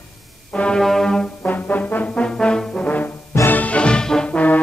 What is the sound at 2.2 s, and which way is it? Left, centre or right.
Trombone, centre.